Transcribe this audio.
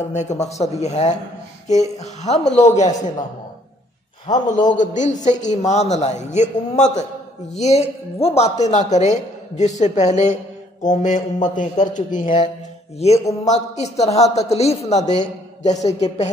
करने का मकसद ये है कि हम लोग ऐसे ना हों, हम लोग दिल से ईमान लाएं। ये उम्मत ये वो बातें ना करे जिससे पहले कौमें उम्मतें कर चुकी हैं। ये उम्मत इस तरह तकलीफ़ ना दे जैसे कि पहले।